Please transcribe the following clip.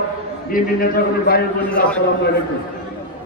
BNP নেতাকর্মী ভাই বোনেরা, আসসালামু আলাইকুম।